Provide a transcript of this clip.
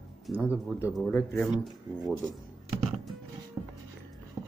Надо будет добавлять прямо в воду.